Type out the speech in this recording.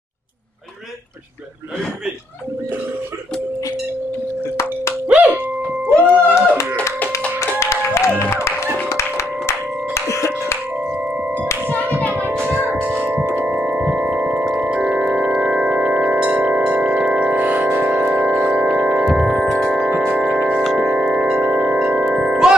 Are you ready? Are you ready? Woo! Woo!